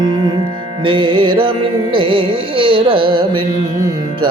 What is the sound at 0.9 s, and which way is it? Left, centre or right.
Carnatic music, right.